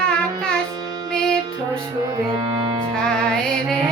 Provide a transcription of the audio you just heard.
আকাশ মেঠো সুরের ছায় রে।